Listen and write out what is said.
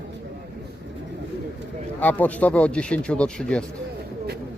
A pocztowe od 10 do 30.